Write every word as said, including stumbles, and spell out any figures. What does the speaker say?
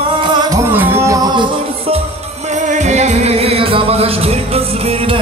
Vallahi yapacak. Bir kız bir de.